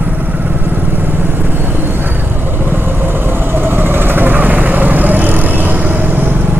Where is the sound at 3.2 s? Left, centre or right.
Right.